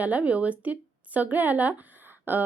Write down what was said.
याला व्यवस्थित सगळ्याला.